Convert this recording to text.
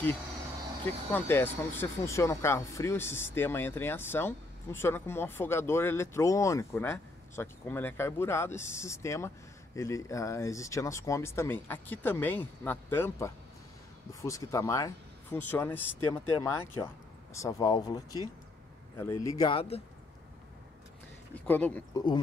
O que que acontece? Quando você funciona o carro frio, esse sistema entra em ação, funciona como um afogador eletrônico, né? Só que como ele é carburado, esse sistema ele existia nas Kombis também. Aqui também, na tampa do Fusca Itamar, funciona esse sistema Termac, ó. Essa válvula aqui, ela é ligada. E quando o